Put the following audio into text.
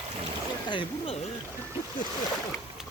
쏠다 해불어.